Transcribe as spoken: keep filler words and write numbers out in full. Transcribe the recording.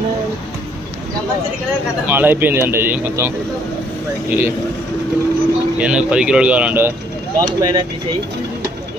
మాల అయిపోయింది అండి ఇది మొత్తం. ఇది ఏమన్నా పది కిలోలు కావాలంట. బాక్స్ మైనస్ తీసేయి.